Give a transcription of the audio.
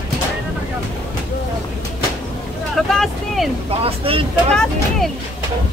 Sa taas din. Taas din. Sa taas din.